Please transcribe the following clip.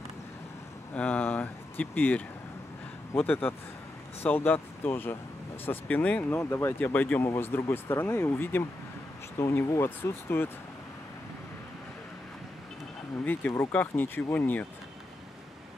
Теперь вот этот солдат тоже со спины, но давайте обойдем его с другой стороны и увидим, что у него отсутствует. Видите, в руках ничего нет.